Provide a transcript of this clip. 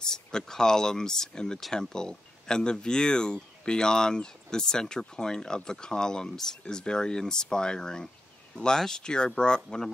The columns in the temple and the view beyond the center point of the columns is very inspiring. Last year I brought one of